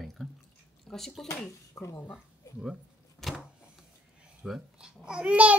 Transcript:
그러니까? 약간 19세기 그런 건가? 왜? 왜?